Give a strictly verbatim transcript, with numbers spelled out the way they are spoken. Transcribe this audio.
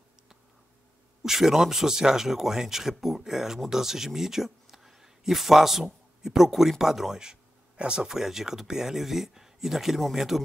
Os fenômenos sociais recorrentes, as mudanças de mídia, e façam e procurem padrões. Essa foi a dica do Pierre Levy, e naquele momento eu